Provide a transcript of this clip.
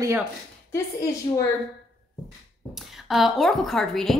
Leo. This is your oracle card reading.